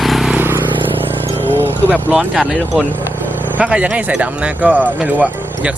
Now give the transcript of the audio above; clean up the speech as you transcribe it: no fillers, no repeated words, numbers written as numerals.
โอ้คือแบบร้อนจัดเลยทุกคน ถ้าใครอยากให้ใส่ดำนะก็ไม่รู้อะอยาก